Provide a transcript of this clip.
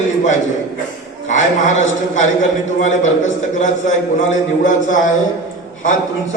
पाहिजे. काय महाराष्ट्र कार्यकारिणी तुम्हाला बरखास्त करायचं आहे, कोणाला निवडायचं आहे, हा तुमचा.